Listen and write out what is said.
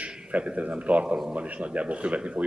Feltételezem, tartalomban is nagyjából követni fogjuk.